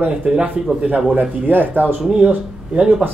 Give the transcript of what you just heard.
En este gráfico, que es la volatilidad de Estados Unidos. El año pasado